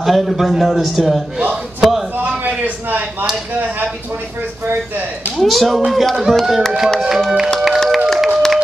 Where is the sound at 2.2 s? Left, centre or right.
Right.